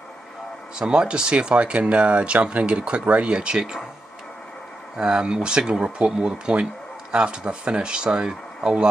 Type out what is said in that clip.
So I might just see if I can jump in and get a quick radio check, or signal report more the point, after the finish. So I'll